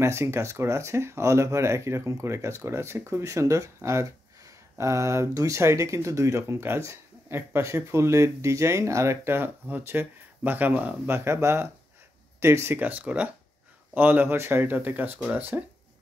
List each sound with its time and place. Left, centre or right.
0.0 s speech: right